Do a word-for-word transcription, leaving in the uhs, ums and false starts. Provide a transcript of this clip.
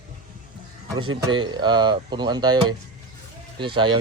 Pero siyempre, ah, punuan tayo eh. Kasi sayang.